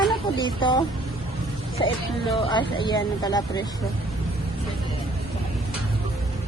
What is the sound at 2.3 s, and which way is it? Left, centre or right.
Speech, centre.